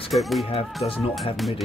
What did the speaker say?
Scope we have does not have MIDI.